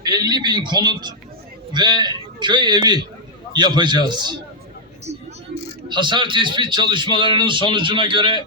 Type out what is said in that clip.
50 bin konut ve köy evi yapacağız. Hasar tespit çalışmalarının sonucuna göre.